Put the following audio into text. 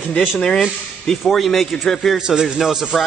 Condition they're in before you make your trip here, so there's no surprise.